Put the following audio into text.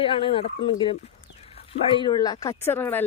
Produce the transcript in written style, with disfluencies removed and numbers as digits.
ആണ് നടത്തുമെങ്കിലും വഴിയിലുള്ള കച്ചറകളെല്ലാം.